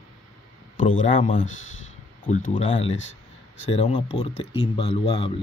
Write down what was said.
Programas culturales será un aporte invaluable.